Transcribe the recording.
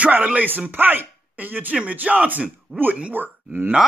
Try to lay some pipe and your Jimmy Johnson wouldn't work. Nah.